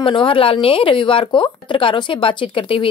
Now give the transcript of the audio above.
मनोहर लाल ने रविवार को पत्रकारों से बातचीत करते हुए।